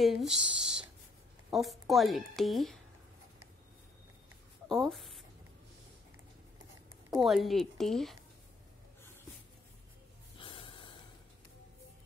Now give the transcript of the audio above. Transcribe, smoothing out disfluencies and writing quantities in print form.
Of quality.